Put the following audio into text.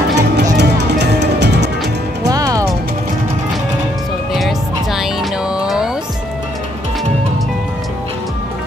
Wow. So there's dinos.